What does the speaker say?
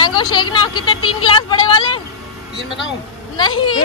Mango shake ना कितने, 3 गिलास बड़े वाले? 3 बनाऊं? नहीं।